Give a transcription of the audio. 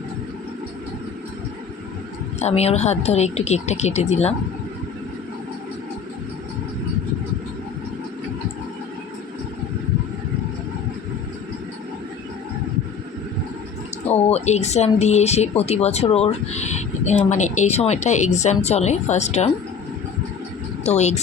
আমি ওর হাত ধরে একটু কেকটা কেটে দিলাম। ও এক্সাম দিয়ে এসে প্রতি বছর ওর মানে এই সময়টা এক্সাম চলে ফার্স্ট টার্ম, তো।